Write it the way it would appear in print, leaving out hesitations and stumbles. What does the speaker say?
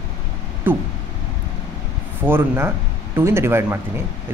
2. 4ನ್ನು 2 ಇಂದ ಡಿವೈಡ್ ಮಾಡ್ತೀನಿ.